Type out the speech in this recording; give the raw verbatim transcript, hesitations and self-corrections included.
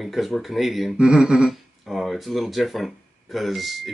Because we're Canadian, Mm-hmm, mm-hmm. uh, it's a little different because.